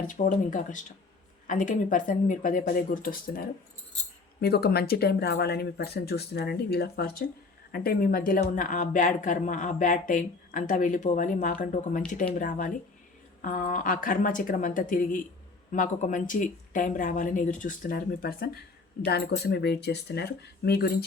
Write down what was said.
మర్చిపోవడం ఇంకా కష్టం. అందుకే మీ పర్సన్ మీరు పదే పదే గుర్తొస్తున్నారు. మీకు ఒక మంచి టైం రావాలని మీ పర్సన్ చూస్తున్నారండి. Wheel of fortune అంటే మీ మధ్యలో ఉన్న ఆ బ్యాడ్ కర్మ, ఆ బ్యాడ్ టైం అంతా వెళ్ళిపోవాలి, మాకంటూ ఒక మంచి టైం రావాలి, ఆ కర్మ చక్రం అంతా తిరిగి మాకు ఒక మంచి టైం రావాలని ఎదురు చూస్తున్నారు మీ పర్సన్. దానికోసమే వెయిట్ చేస్తున్నారు మీ గురించి.